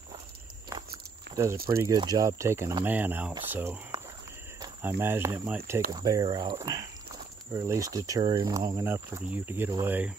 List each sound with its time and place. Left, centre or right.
1.3 s speech: centre